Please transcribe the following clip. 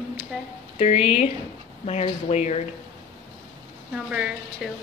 Okay. 3. My hair's layered. Number 2.